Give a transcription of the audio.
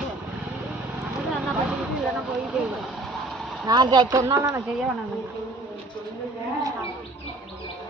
என்ன பண்ணிக்கிட்டு இல்லைன்னா போயிட்டே இருக்கும். நான் சொன்னாலும் நான் செய்ய வேணாம்.